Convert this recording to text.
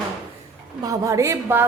বাবারে।